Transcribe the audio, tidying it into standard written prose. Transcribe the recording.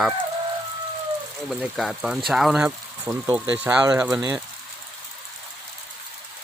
บ บรรยากาศตอนเช้านะครับ ฝนตกแต่เช้าเลยครับวันนี้